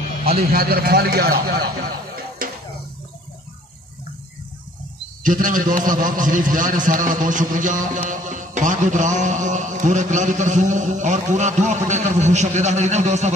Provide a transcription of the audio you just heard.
अली हैदर फालियाड़ा। जितने भी दोस्त अहबाब तशरीफ लिया ने सारा का बहुत शुक्रिया। पांडु पूरे क्लब की तरफों और पूरा दुआ पिंडा तरफों खुश आमदीद। दोस्त।